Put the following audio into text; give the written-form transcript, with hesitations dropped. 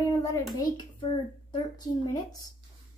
We're gonna let it bake for 13 minutes.